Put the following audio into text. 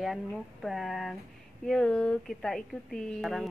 Mukbang. Yuk kita ikuti. Sekarang.